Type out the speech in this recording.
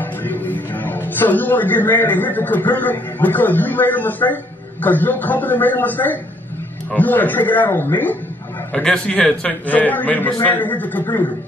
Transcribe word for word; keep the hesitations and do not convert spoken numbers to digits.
Really, no. So you want to get mad and hit the computer because you made a mistake? Because your company made a mistake? Okay. You want to take it out on me? I guess he had take, so had made a mistake. Mad and hit the computer?